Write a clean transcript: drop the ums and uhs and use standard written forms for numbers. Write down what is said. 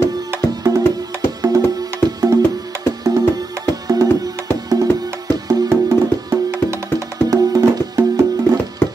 (no speech)